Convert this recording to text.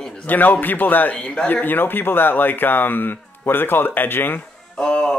You know people that like, what is it called? Edging? Oh.